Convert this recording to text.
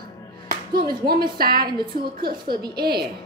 So on this woman's side and the Two of Cups for the air.